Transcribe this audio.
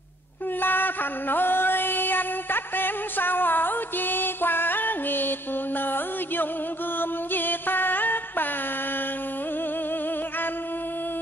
La Thành ơi, anh trách em sao ở chi quá nghiệt, nỡ dùng gươm giết thác bàn anh.